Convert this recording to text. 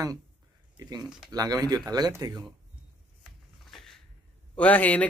ඉතින් ළඟම හිටියොත් අල්ලගත්ත එක කොහොමද? ඔයා හේන.